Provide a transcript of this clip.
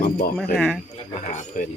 มาบอกเพิ่น มาหาเพิ่น